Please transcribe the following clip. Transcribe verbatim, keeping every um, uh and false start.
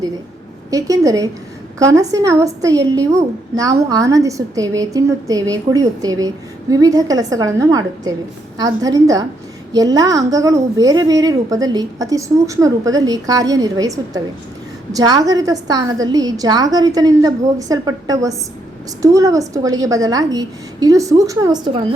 ಏಕೆಂದರೆ ಕನಸಿನ ಅವಸ್ಥೆಯಲ್ಲಿಯೂ ನಾವು ಆನಂದಿಸುತ್ತೇವೆ, ತಿನ್ನುತ್ತೇವೆ, ಕುಡಿಯುತ್ತೇವೆ, ವಿವಿಧ ಕೆಲಸಗಳನ್ನು ಮಾಡುತ್ತೇವೆ. ಆದ್ದರಿಂದ ಎಲ್ಲ ಅಂಗಗಳು ಬೇರೆ ಬೇರೆ ರೂಪದಲ್ಲಿ, ಅತಿ ಸೂಕ್ಷ್ಮ ರೂಪದಲ್ಲಿ ಕಾರ್ಯನಿರ್ವಹಿಸುತ್ತವೆ. ಜಾಗರಿತ ಸ್ಥಾನದಲ್ಲಿ ಜಾಗರಿತನಿಂದ ಭೋಗಿಸಲ್ಪಟ್ಟ ವಸ್ ಸ್ಥೂಲ ವಸ್ತುಗಳಿಗೆ ಬದಲಾಗಿ ಇದು ಸೂಕ್ಷ್ಮ ವಸ್ತುಗಳನ್ನು.